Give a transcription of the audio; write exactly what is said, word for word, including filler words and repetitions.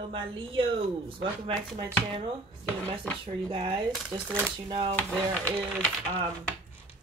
My Leos, welcome back to my channel. Let's get a message for you guys. Just to let you know, there is um,